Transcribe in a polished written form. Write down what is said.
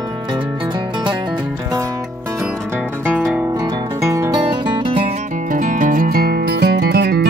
(no speech)